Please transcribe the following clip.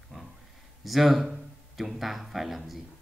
Giờ chúng ta phải làm gì?